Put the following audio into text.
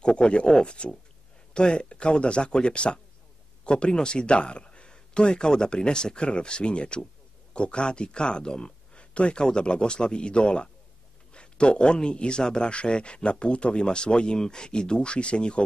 Ko kolje ovcu, to je kao da zakolje psa. Ko prinosi dar, to je kao da prinese krv svinjeću. Ko kadi kadom, to je kao da blagoslavi idola. To oni izabraše na putovima svojim i duši se njihov.